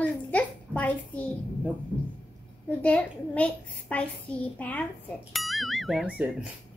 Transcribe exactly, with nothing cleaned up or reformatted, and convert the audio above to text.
Is this spicy? Nope. You didn't make spicy pancit. Pancit.